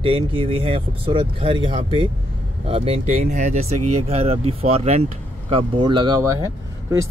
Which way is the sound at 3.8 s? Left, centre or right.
Right.